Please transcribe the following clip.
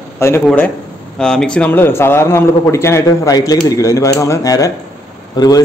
അതിന്റെ കൂടെ മിക്സി നമ്മൾ സാധാരണ നമ്മളിപ്പോൾ പൊടിക്കാനായിട്ട് റൈറ്റിലേക്ക് തിരിക്കില്ല, അതിന് പകരം നമ്മൾ നേരെ റിവേഴ്സ്.